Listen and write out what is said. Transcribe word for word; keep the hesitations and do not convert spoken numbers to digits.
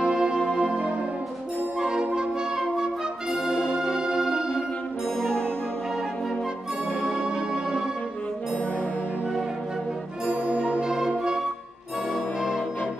(no speech)